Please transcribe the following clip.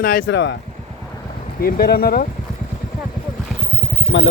నాగేశ్వరరావా? ఏం పేరు అన్నారు? మళ్ళీ.